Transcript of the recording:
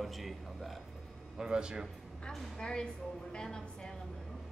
OG of that. What about you? I'm very fan of Sailor Moon.